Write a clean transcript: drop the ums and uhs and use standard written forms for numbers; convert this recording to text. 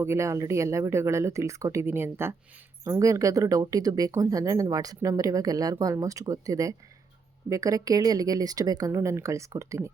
ಹೋಗಿಲ್ಲ, ಆಲ್ರೆಡಿ ಎಲ್ಲ ವೀಡಿಯೋಗಳಲ್ಲೂ ತಿಳಿಸ್ಕೊಟ್ಟಿದ್ದೀನಿ ಅಂತ. ಹಂಗೆ ಯಾರಿಗಾದ್ರೂ ಡೌಟ್ ಇದ್ದು ಬೇಕು ಅಂತಂದರೆ ನನ್ನ ವಾಟ್ಸಪ್ ನಂಬರ್ ಇವಾಗ ಎಲ್ಲರಿಗೂ ಆಲ್ಮೋಸ್ಟ್ ಗೊತ್ತಿದೆ, ಬೇಕಾದ್ರೆ ಕೇಳಿ, ಅಲ್ಲಿಗೆ ಲಿಸ್ಟ್ ಬೇಕಂದ್ರೂ ನಾನು ಕಳಿಸ್ಕೊಡ್ತೀನಿ.